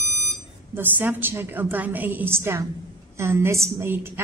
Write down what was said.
The self-check of IMA is done, and let's make